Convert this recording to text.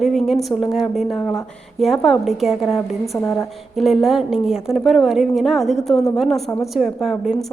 வருவீங்கன்னு சொல்லுங்கள் அப்படின்னாங்களாம். ஏன்ப்பா அப்படி கேட்குற அப்படின்னு சொன்னாராம். இல்லை இல்லை, நீங்கள் எத்தனை பேர் வருவீங்கன்னா அதுக்கு தகுந்த மாதிரி நான் சமைச்சி வைப்பேன் அப்படின்னு.